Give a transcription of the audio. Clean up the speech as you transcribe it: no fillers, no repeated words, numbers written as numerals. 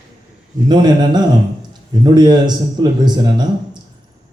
இன்னொன்று என்னென்னா, என்னுடைய சிம்பிள் அட்வைஸ் என்னென்னா,